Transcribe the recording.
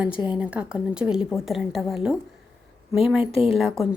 మంచిగా అయినాక అక్కడ నుంచి వెళ్ళిపోతారంట వాళ్ళు. మేమైతే ఇలా కొంచెం.